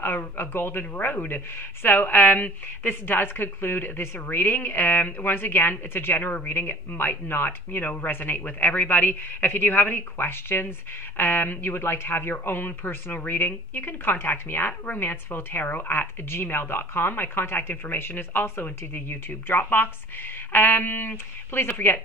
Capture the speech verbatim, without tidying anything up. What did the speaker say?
A, a golden road. So um, this does conclude this reading. Um, once again, it's a general reading. It might not, you know, resonate with everybody. If you do have any questions, um, you would like to have your own personal reading, you can contact me at romanceful tarot at gmail dot com. My contact information is also into the YouTube Dropbox. Um, please don't forget